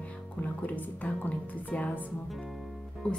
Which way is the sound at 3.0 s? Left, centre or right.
Left.